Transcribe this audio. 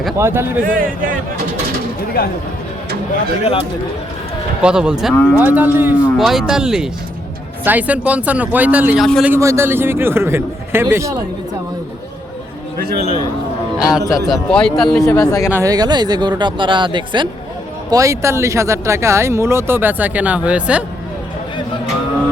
45 বেশি। কত বলছেন? 45। 45 চাইছেন, 55, 45। আসলে কি 45-এ বিক্রি করবেন? হ্যাঁ, বেশ। আচ্ছা আচ্ছা, 45-এ বেচা কেনা হয়ে গেল। এই যে গরুটা আপনারা দেখছেন, 45,000 টাকায় মূলত বেচা কেনা হয়েছে।